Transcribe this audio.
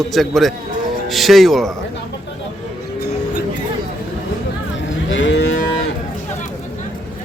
হচ্ছে একবারে সেই ওরা।